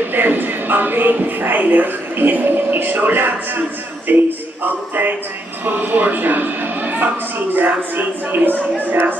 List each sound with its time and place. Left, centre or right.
0.1 s speech: right
5.7 s speech: right
7.5 s speech: right